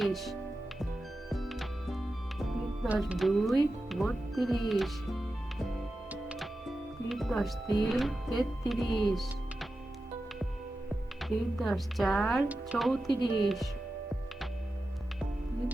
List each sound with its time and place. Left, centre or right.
0.0 s speech: centre
1.3 s music: centre
3.2 s speech: centre
11.2 s a woman's voice: centre
12.5 s speech: right
12.8 s a woman's voice: centre